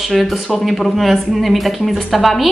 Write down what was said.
Dosłownie porównując z innymi takimi zestawami.